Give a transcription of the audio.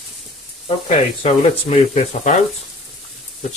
Okay, so let's move this about. Let's